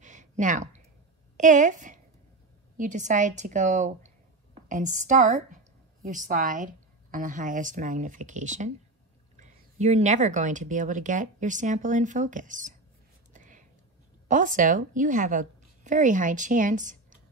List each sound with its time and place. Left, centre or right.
0.0 s a sound: right
1.3 s a woman's voice: right
13.3 s whispering: right
14.2 s a woman's voice: right